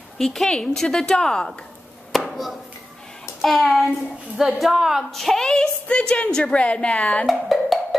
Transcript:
He came to the dog. And the dog chased the gingerbread man.